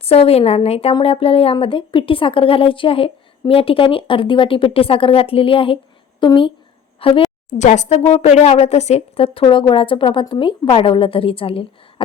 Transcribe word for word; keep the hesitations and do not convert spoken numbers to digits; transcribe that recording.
चव येणार नाही. त्यामुळे आपल्याला यामध्ये पिठी साखर घालायची आहे. मी या ठिकाणी अर्धी वाटी पिठी साखर घातलेली आहे. तुम्ही हवे जास्त गोड पेढे आवडत असेल तर थोडं गोळाचं प्रमाण तुम्ही वाढवलं तरी चालेल.